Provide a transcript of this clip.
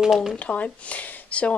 Long time. So.